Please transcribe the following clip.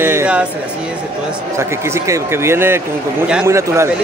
Así es, de todo eso. O sea, que sí que viene con muy, muy natural.